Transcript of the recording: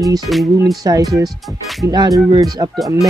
In women's sizes, in other words, up to a